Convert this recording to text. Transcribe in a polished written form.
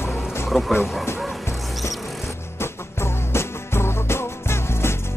Кропивка.